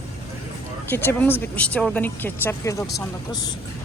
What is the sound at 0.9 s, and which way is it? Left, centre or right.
Speech, centre.